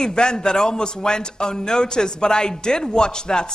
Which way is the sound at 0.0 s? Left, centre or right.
Left.